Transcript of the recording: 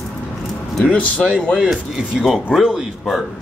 Do the same way if you're going to grill these burgers.